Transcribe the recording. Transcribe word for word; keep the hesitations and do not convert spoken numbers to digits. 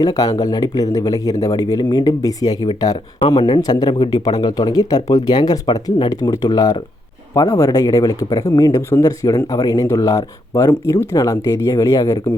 சில காலங்கள் நடிப்பிலிருந்து விலகியிருந்த வடிவேலு மீண்டும் பிஸியாகிவிட்டார். மாமன்னன், சந்திரமுகி படங்கள் தொடங்கி தற்போது கேங்கர்ஸ் படத்தில் நடித்து முடித்துள்ளார். பல வருட இடைவெளிக்கு பிறகு மீண்டும் சுந்தர் சியுடன் அவர் இணைந்துள்ளார். வரும் இருபத்தி நாலாம் தேதியே வெளியாக இருக்கும்.